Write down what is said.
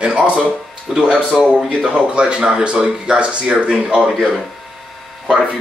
And also, we'll do an episode where we get the whole collection out here so you guys can see everything all together. Quite a few.